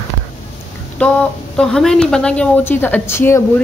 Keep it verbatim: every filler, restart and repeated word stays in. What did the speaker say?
तो तो हमें नहीं पता कि वो चीज़ अच्छी है बुरी।